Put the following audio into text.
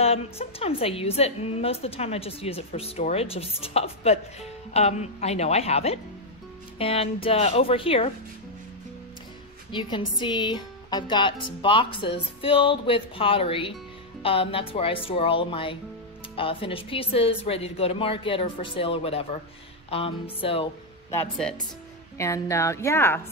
Sometimes I use it, and most of the time I just use it for storage of stuff, but I know I have it. And over here, you can see I've got boxes filled with pottery. That's where I store all of my finished pieces ready to go to market or for sale or whatever. So that's it. And yeah.